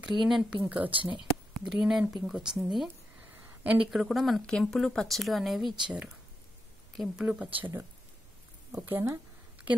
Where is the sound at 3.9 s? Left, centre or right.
Centre.